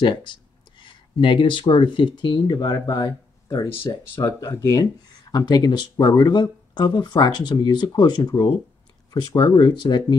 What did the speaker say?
Negative square root of 15 divided by 36. So again, I'm taking the square root of a fraction, so I'm going to use the quotient rule for square root. So that means